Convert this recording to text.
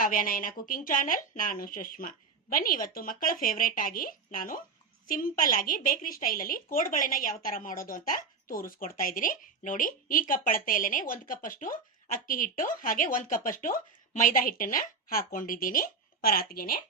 Kavyanayana cooking channel, ನಾನು ಸುಷ್ಮಾ. ಬನ್ನಿ, ಇವತ್ತು ಮಕ್ಕಳ ಫೇವ್ರೇಟ್ ಆಗಿ ನಾನು ಸಿಂಪಲ್ ಆಗಿ ಬೇಕರಿ ಸ್ಟೈಲಲ್ಲಿ ಕೋಡ್ಬಳೆನ ಯಾವ ತರ ಮಾಡೋದು ಅಂತ ತೋರಿಸ್ಕೊಡ್ತಾ ಇದ್ದೀನಿ. ನೋಡಿ, ಈ ಕಪ್ ಅಳತೆಯಲ್ಲೇನೆ 1 ಕಪ್ಪಷ್ಟು ಅಕ್ಕಿ ಹಿಟ್ಟು ಹಾಗೆ 1 ಕಪ್ಪಷ್ಟು ಮೈದಾ ಹಿಟ್ಟನ್ನ ಹಾಕೊಂಡಿದ್ದೀನಿ ಪರಾತ್ಗೆನೆ.